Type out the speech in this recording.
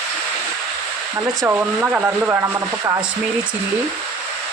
നല്ല ചുവന്ന കളറിൽ വേണം പറഞ്ഞപ്പോൾ കാശ്മീരി ചില്ലി.